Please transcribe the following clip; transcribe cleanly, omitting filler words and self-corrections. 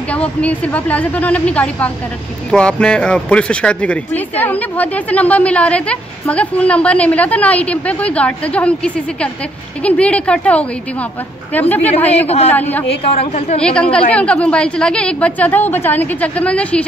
क्या वो अपनी सिल्वा प्लाजा पर उन्होंने अपनी गाड़ी पार्क कर रखी थी। तो आपने पुलिस से शिकायत नहीं करी? पुलिस से हमने बहुत देर से नंबर मिला रहे थे, मगर फोन नंबर नहीं मिला था, ना ATM पे कोई गार्ड था जो हम किसी से करते, लेकिन भीड़ इकट्ठा हो गई थी वहाँ पर। फिर हमने अपने भाइयों को बुला लिया। एक और अंकल थे, एक अंकल थे, उनका मोबाइल चला गया। एक बच्चा था, वो बचाने के चक्कर में शीशा।